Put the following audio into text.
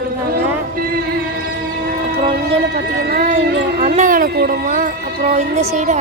இருக்காங்க. அப்புறம் இங்கே பார்த்தீங்கன்னா இங்கே அன்னதான கூடமா, அப்புறம் இந்த சைடு.